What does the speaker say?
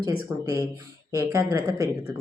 చేసుకుంటే ఏకాగ్రత పెరుగుతుంది.